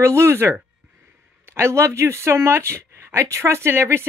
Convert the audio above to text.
You're a loser. I loved you so much. I trusted every